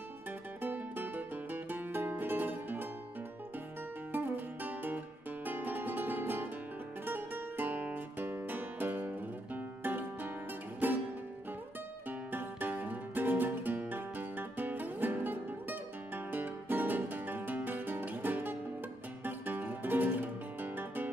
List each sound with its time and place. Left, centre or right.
0.6 s music: right
4.1 s guitar: right
7.1 s music: right
12.3 s music: right